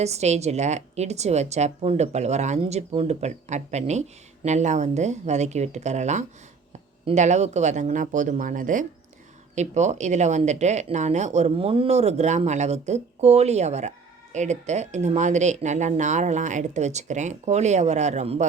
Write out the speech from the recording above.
ஸ்டேஜில் இடித்து வச்ச பூண்டு பல் ஒரு 5 பூண்டு பல் ஆட் பண்ணி நல்லா வந்து வதக்கி விட்டுக்கரலாம். இந்த அளவுக்கு வதங்கினா போதுமானது. இப்போது இதில் வந்துட்டு நான் ஒரு 300 கிராம் அளவுக்கு கோழி அவரை எடுத்து இந்த மாதிரி நல்லா நாரெல்லாம் எடுத்து வச்சுக்கிறேன். கோழி அவரை ரொம்ப